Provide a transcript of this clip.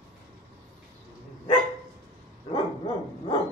(no speech)